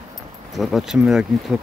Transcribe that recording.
Zobaczymy, jak mi to